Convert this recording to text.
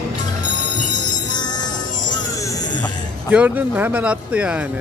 Gördün mü? Hemen attı yani.